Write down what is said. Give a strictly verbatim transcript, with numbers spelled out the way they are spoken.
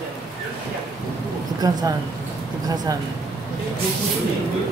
북한산 북한산.